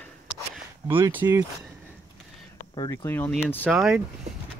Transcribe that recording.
Bluetooth, pretty clean on the inside.